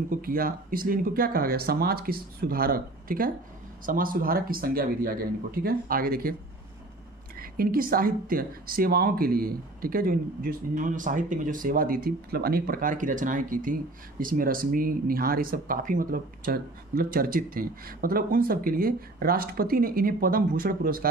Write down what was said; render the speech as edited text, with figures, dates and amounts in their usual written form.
उनको किया, इसलिए इनको क्या कहा गया, समाज की सुधारक, ठीक है, समाज सुधारक की संज्ञा भी दिया गया इनको, ठीक है। आगे देखिए, इनकी साहित्य सेवाओं के लिए, ठीक है, जो इन्होंने साहित्य में जो सेवा दी थी, मतलब अनेक प्रकार की रचनाएं की थी, जिसमें रश्मि, निहार, ये सब काफ़ी मतलब चर्चित थे, मतलब उन सब के लिए राष्ट्रपति ने इन्हें पद्म भूषण पुरस्कार।